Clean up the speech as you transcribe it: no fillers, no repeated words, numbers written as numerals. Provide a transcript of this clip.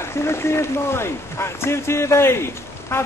Activity of mind, activity of age. Have